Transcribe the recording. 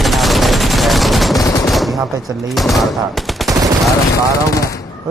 यहाँ पे चल रही है मार धाड़। आ रहा हूँ मैं।